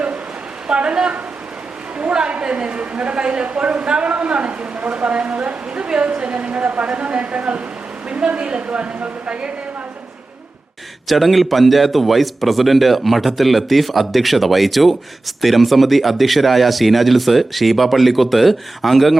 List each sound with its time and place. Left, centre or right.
0.7 s a woman's voice: right
2.4 s a woman's voice: right
4.8 s a woman's voice: right
11.1 s speech: centre